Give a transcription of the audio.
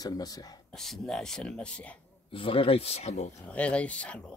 Lmasiḥ. Sidna Ɛisa Lmasiḥ. Bɣiɣ ad yi-tesseḥluḍ. Bɣiɣ ad yi-tesseḥluḍ.